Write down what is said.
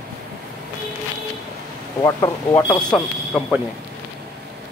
वॉटरसन company आहे.